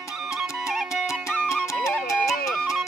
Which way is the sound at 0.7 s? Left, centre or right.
Centre.